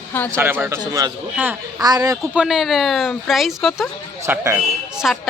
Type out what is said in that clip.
হ্যাঁ, 12:30টার সময় আসবো। হ্যাঁ, আর কুপনের প্রাইস কত? 60 টাকা করে। 60।